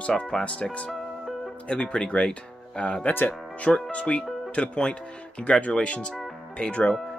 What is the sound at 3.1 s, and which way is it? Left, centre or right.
Speech, left.